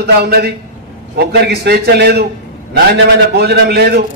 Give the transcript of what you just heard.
ఉన్నది. ఒక్కరికి స్వేచ్ఛ లేదు, నాణ్యమైన భోజనం లేదు.